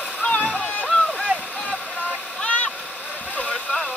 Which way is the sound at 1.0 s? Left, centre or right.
Centre.